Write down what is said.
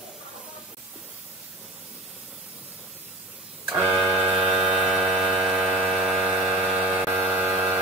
(no speech)